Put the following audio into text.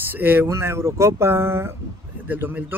Una Eurocopa del 2002.